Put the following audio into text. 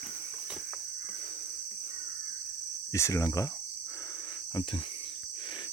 있을란가? 아무튼.